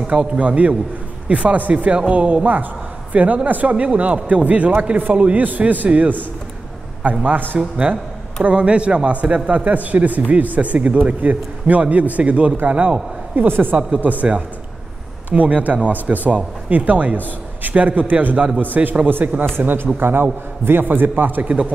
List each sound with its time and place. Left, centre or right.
0.0 s a man's voice: right
0.4 s a man's voice: right
3.7 s a man's voice: right
4.9 s a man's voice: right
13.5 s a man's voice: right
15.2 s a man's voice: right
21.5 s a man's voice: right